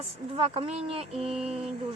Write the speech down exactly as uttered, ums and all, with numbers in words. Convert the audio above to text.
Dwa kamienie i duży.